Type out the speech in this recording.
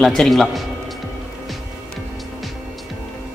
சரிங்களா?